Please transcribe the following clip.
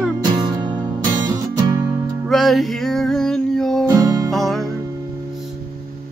Right here in your arms.